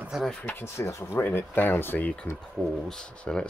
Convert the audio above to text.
I don't know if we can see this. I've written it down so you can pause. So let's